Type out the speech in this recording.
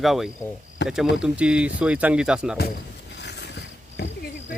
गाव आहे. हो. त्याच्यामुळे तुमची सोय चांगलीच असणार. हो.